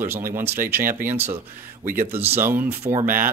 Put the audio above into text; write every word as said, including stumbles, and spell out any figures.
There's only one state champion, so we get the zone format.